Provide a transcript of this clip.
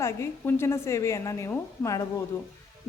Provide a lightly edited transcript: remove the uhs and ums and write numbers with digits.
ಆಗಿ ಕುಂಚನ ಸೇವೆಯನ್ನು ನೀವು ಮಾಡಬಹುದು.